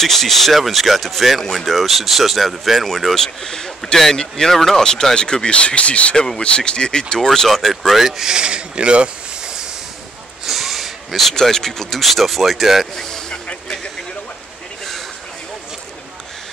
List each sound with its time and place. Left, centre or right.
0.0 s speech: centre; by 6.1 s left
6.1 s speech: centre
7.2 s speech: centre
7.9 s speech: centre
8.3 s speech: right
9.4 s train: centre
10.4 s speech: centre
12.9 s speech: centre